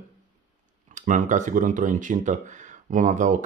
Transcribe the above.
Mai mult ca sigur, într-o incintă vom avea o